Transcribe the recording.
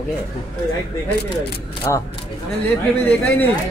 हाँ, लेफ्ट में भी देखा ही नहीं।